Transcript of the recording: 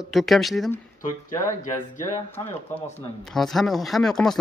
Tokka ham ishlaydimi? Tokka, gazga, hamma yoqqa moslangan. Hozir hamma yoqqa.